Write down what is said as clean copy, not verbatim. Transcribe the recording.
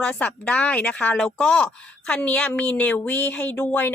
รศัพท์ได้นะคะ แล้วก็คันนี้มีเนวี่ให้ด้วย